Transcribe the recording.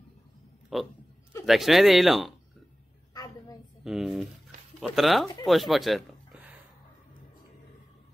దక్షిణ అయితే వేయలేం, ఉత్తరం పోస్ట్ బాక్స్ వేస్తాం.